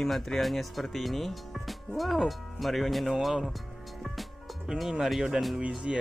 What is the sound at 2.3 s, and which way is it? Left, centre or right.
Speech, centre.